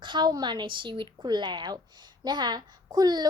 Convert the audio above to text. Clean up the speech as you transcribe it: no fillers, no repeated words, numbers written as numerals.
เข้ามาในชีวิตคุณแล้วนะคะคุณ